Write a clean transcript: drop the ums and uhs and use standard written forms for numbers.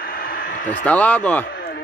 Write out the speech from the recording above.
Tá instalado, ó.